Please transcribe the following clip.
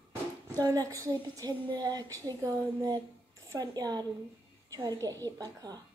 Don't actually pretend to actually go in their front yard and try to get hit by a car.